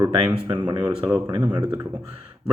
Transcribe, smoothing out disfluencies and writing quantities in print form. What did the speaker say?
Time spend பண்ணி ஒரு செலவு பண்ணி நம்ம எடுத்துகிட்ருக்கோம்.